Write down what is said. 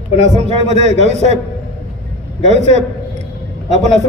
पण आश्रमशाळेमध्ये गावित साहेब आपण आश्रम.